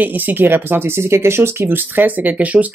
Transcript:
Ici qui représente ici, c'est quelque chose qui vous stresse, c'est quelque chose.